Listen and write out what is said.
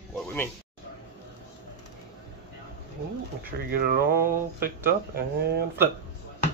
what we mean. Make sure you get it all picked up and flip.